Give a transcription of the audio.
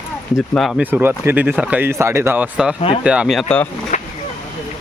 जिथनं आम्ही सुरुवात केलेली सकाळी 10:30 वाजता, तिथे आम्ही आता.